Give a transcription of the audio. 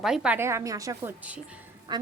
সবাই পারে আমি আশা করছি।